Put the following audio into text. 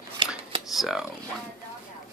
So, 1,